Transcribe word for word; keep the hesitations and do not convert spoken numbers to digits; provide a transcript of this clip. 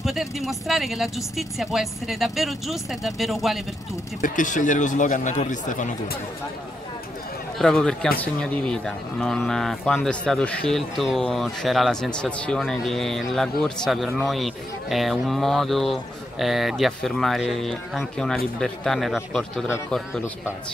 Poter dimostrare che la giustizia può essere davvero giusta e davvero uguale per tutti. Perché scegliere lo slogan Corri Stefano Corri? Proprio perché è un segno di vita. Non, quando è stato scelto c'era la sensazione che la corsa per noi è un modo eh, di affermare anche una libertà nel rapporto tra il corpo e lo spazio.